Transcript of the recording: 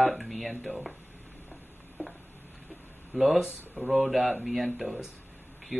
Rodamiento. Los rodamientos.